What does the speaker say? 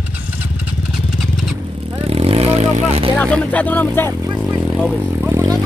Saya mau nyoba. Ya langsung mencet, ngono mencet. Wis. Oh, wis.